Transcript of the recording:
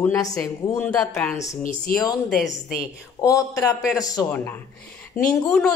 Una segunda transmisión desde otra persona. Ninguno.